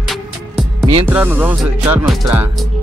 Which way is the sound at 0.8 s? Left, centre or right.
Centre.